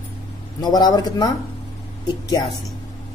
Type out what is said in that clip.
9 बराबर कितना? 81।